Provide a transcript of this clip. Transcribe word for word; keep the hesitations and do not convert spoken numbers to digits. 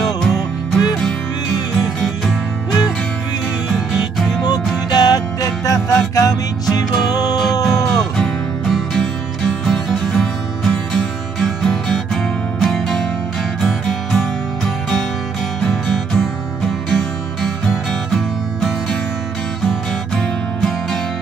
う。いつも下ってた坂道を。